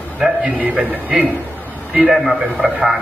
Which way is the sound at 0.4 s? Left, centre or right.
Right.